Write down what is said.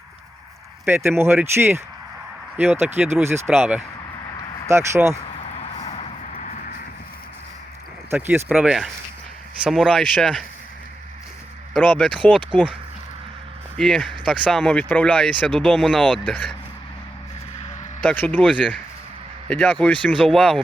Пити могоричі і отакі, друзі, справи. Так що такі справи. Самурай ще робить ходку і так само відправляється додому на віддих. Так що, друзі, я дякую всім за увагу.